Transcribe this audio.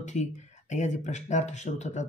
થી અહીંયા જે પ્રશ્નાર્થ શરૂ થતા.